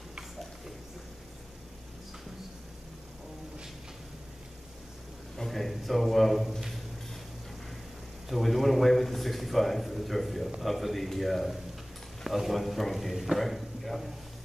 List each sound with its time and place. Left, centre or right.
5.4 s a man's voice: centre
8.3 s a man's voice: centre